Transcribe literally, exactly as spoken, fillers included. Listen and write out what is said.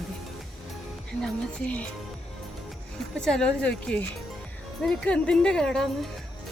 എന്റെ അമ്മച്ചി, ഇപ്പൊ ചിലവർ ചോദിക്കേ, നിനക്ക് എന്തിന്റെ കേടാന്ന്.